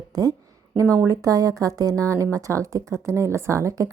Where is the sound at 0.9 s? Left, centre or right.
Right.